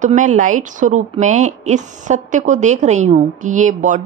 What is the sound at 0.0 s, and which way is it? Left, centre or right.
Speech, right.